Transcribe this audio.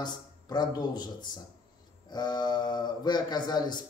Продолжатся. Вы оказались